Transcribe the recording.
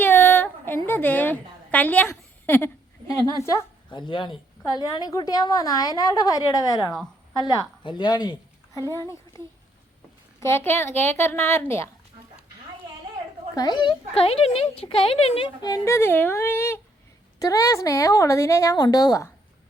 എന്റെ കല്യാണം എന്നാച്ചാ? കല്യാണി. കല്യാണിക്കുട്ടിയമ്മ നായനാരുടെ ഭാര്യയുടെ പേരാണോ? അല്ല. കല്യാണി. Kalyanikutty K K കരുണാകരന്റെയാ. കൈ കൈ തന്നെ കൈ തന്നെ. എന്റെ ദൈവമേ, ഇത്രയും സ്നേഹമുള്ളതിനെ ഞാൻ കൊണ്ടുപോവാ.